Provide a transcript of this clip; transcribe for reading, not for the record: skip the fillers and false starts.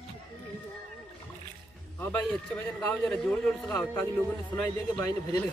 हाँ भाई, अच्छे भजन गाओ, जरा जोर जोर से गाओ ताकि लोगों ने सुनाई दे कि भाई ने भजन।